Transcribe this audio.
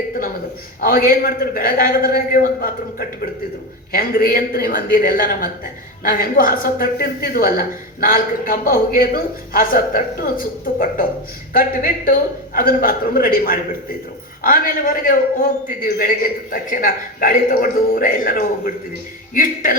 ಇತ್ತು ನಮ್ಮದು. ಅವಾಗ ಏನು ಮಾಡ್ತಾರೆ, ಬೆಳಗಾಗದ್ರಾಗೆ ಒಂದು ಬಾತ್ರೂಮ್ ಕಟ್ಟಿಬಿಡ್ತಿದ್ರು. ಹೆಂಗ್ರಿ ಅಂತ ನೀವು ಅಂದಿರಿ ಎಲ್ಲರ. ಮತ್ತೆ ನಾವು ಹೆಂಗೂ ಹಾಸ ತಟ್ಟಿರ್ತಿದ್ವಲ್ಲ, ನಾಲ್ಕು ಕಂಬ ಹುಗಿಯೋದು, ಹಾಸ ತಟ್ಟು ಸುತ್ತು ಕಟ್ಟೋದು, ಕಟ್ಟಿಬಿಟ್ಟು ಅದನ್ನು ಬಾತ್ರೂಮ್ ರೆಡಿ ಮಾಡಿಬಿಡ್ತಿದ್ರು. ಆಮೇಲೆ ಹೊರಗೆ ಹೋಗ್ತಿದ್ವಿ. ಬೆಳಗ್ಗೆ ಎದ್ದ ತಕ್ಷಣ ಗಾಡಿ ತೊಗೊಂಡು ದೂರ ಎಲ್ಲರೂ ಹೋಗ್ಬಿಡ್ತಿದ್ವಿ. ಇಷ್ಟೆಲ್ಲ.